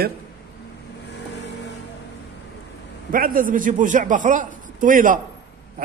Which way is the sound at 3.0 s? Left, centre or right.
Right.